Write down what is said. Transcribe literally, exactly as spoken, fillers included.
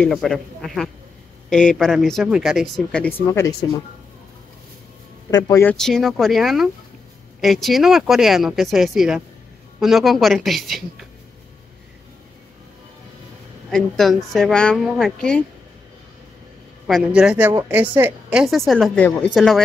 Pero, ajá. Eh, para mí eso es muy carísimo, carísimo, carísimo. Repollo chino, coreano. ¿Es chino o es coreano? Que se decida. uno con cuarenta y cinco. Entonces vamos aquí. Bueno, yo les debo ese, ese se los debo. Y se los voy a